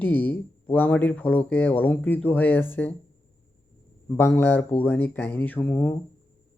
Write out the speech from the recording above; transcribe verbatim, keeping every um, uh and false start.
পোড়ামাটির ফলকে অলঙ্কৃত হয়ে আছে বাংলার পৌরাণিক কাহিনীসমূহ।